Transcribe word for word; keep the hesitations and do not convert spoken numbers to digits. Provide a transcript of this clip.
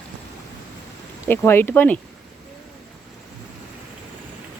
एक व्हाईट पण आहे.